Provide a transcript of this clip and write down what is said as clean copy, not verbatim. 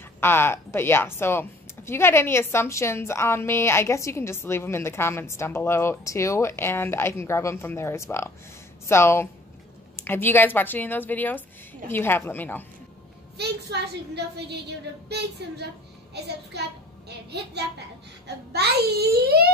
But yeah, so if you got any assumptions on me, I guess you can just leave them in the comments down below too, and I can grab them from there as well. So, have you guys watched any of those videos? No. If you have, let me know. Thanks for watching. Don't forget to give it a big thumbs up and subscribe and hit that bell. Bye!